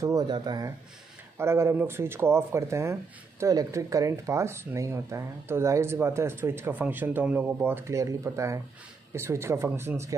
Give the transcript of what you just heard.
शुरू हो जाता है। और अगर हम लोग स्विच को ऑफ करते हैं तो electric current pass नहीं होता है। तो जाहिर सी बात है, स्विच का फंक्शन तो हम लोगों को बहुत क्लियरली पता है कि स्विच का फंक्शन क्या।